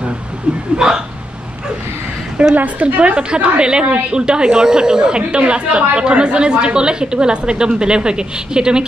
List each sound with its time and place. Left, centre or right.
0.7 s speech: centre
2.5 s a woman's voice: right